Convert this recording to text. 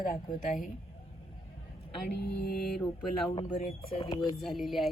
दाखवत आहे आणि रोपं लावून बरेच दिवस झालेले आहे.